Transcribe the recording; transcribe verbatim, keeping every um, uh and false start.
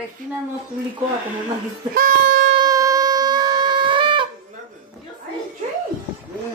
Cristina no publicó como una.